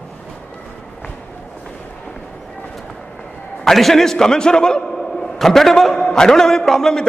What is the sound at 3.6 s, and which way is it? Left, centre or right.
A man's voice, centre.